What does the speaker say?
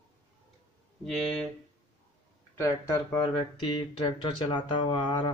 ये ट्रैक्टर पर व्यक्ति ट्रैक्टर चलाता हुआ आ रहा।